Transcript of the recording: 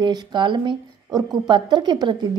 देश काल में और कुपात्र के प्रति।